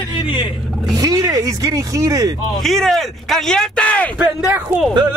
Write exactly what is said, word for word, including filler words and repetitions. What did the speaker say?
Idiot. Heated. He's getting heated. Oh. Heated. Caliente. Pendejo. Look,